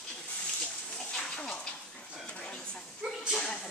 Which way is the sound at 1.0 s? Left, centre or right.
Centre.